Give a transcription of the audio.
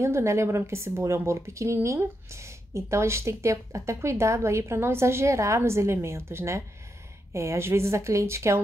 Né? Lembrando que esse bolo é um bolo pequenininho, então a gente tem que ter até cuidado aí para não exagerar nos elementos, né? Às vezes a cliente quer